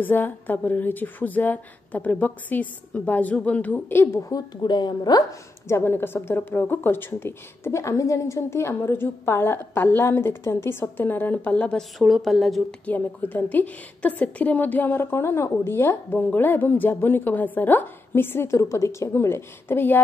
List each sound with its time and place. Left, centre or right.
0.0 s a woman's voice: left
3.9 s a woman's voice: left
4.6 s a woman's voice: left
5.7 s a woman's voice: left
12.0 s speech: centre
12.8 s a woman's voice: left